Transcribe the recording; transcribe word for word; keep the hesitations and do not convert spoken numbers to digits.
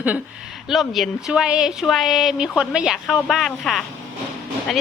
ร่มเย็นช่วยช่วยมีคนไม่อยากเข้าบ้านค่ะ